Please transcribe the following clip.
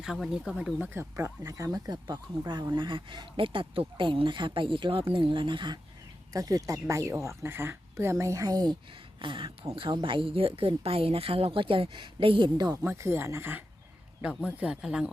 นะคะวันนี้ก็มาดูมะเขือเปราะนะคะมะเขือเปราะของเรานะคะ ได้ตัดตกแต่งนะคะ ไปอีกรอบหนึ่งแล้วนะคะ ก็คือตัดใบออกนะคะ เพื่อไม่ให้ ของเขาใบเยอะเกินไปนะคะ เราก็จะได้เห็นดอกมะเขือนะคะ ดอกมะเขือกำลัง